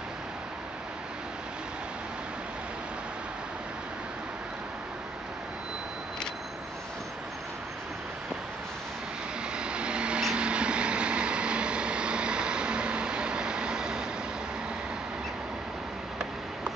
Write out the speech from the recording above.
(no speech)